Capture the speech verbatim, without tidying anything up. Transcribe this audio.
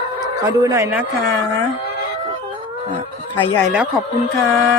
ขอดูหน่อยนะคะ อ่ะไข่ใหญ่แล้วขอบคุณค่ะ